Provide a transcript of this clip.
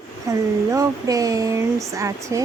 Hello friends, આ છે.